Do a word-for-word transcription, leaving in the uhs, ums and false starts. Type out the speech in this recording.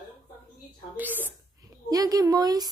여기 뭐 있어?